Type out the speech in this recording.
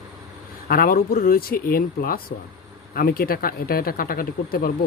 আর আমার উপরে রয়েছে N plus one. আমি কি এটা কাটাকাটি করতে পারবো?